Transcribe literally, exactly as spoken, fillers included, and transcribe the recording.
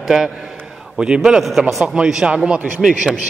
Hogy én beletettem a szakmaiságomat, és mégsem.